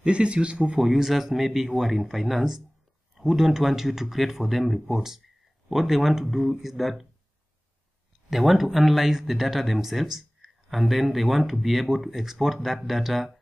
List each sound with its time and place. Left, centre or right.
0.0 s speech: right
0.7 s speech: centre
8.3 s speech: centre